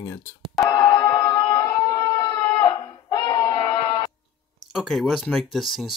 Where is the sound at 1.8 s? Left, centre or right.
Left.